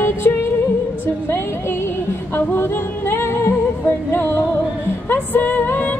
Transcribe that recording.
Dream to me, I wouldn't ever know. I said.